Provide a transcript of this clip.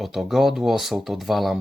Oto godło, są to dwa.